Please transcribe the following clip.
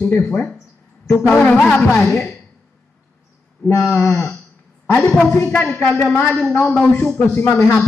Ndefu eh? Tukauvaa pale, na alipofika nikaambia Maalim, naomba ushuke usimame hapa.